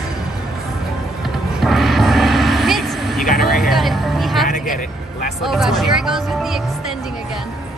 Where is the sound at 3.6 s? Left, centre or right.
Centre.